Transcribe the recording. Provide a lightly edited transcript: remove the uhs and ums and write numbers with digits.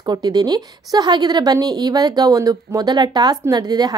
ಕೊಟ್ಟಿದ್ದೀನಿ. ಸೊ ಹಾಗಿದ್ರೆ ಬನ್ನಿ, ಇವಾಗ ಒಂದು ಮೊದಲ ಟಾಸ್ಕ್ ನಡೆದಿದೆ.